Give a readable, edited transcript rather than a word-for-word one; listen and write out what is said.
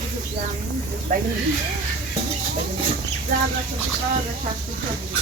যা যা সবজি পাওয়া যায় শাক সবজি।